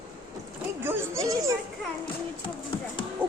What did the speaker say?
Gözleri Emir bak karnı Emir çok güzel. O